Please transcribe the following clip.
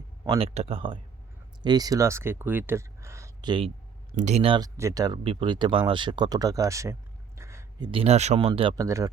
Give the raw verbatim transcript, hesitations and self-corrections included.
অনেক টাকা হয়। এই ছিল আজকে কুয়েতের যেই দিনার, যেটার বিপরীতে বাংলাদেশে কত টাকা আসে, এই দিনার সম্বন্ধে আপনাদের।